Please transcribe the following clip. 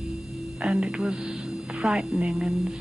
And it was frightening and